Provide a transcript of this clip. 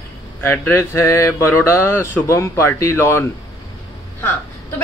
Address है Baroda Shubham party lawn. हाँ, तो।